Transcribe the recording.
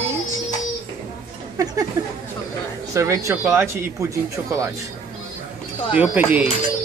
Sorvete de chocolate e pudim de chocolate. Eu peguei.